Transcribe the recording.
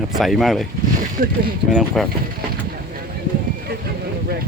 ใสมากเลย แม่น้ำแคว